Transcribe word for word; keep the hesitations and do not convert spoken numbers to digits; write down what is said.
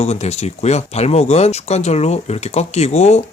될 수 있고요. 발목은 축관절로 이렇게 꺾이고.